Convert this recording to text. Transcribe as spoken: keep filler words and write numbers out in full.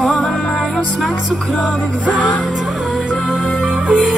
Słowa mają smak cukrowych wat.